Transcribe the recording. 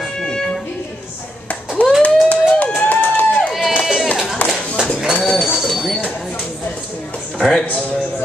All right.